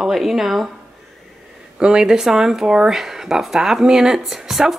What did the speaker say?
I'll let you know. I'm gonna leave this on for about 5 minutes. So